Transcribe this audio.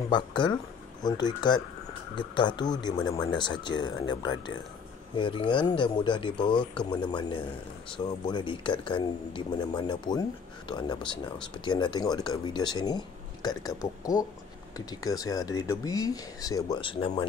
Buckle untuk ikat getah tu di mana-mana saja anda berada. Ia ringan dan mudah dibawa ke mana-mana. So boleh diikatkan di mana-mana pun untuk anda bersenam. Seperti anda tengok dekat video saya ni, ikat dekat pokok. Ketika saya ada di dobi, saya buat senaman.